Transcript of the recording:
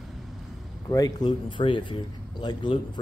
Great gluten-free if you like gluten-free.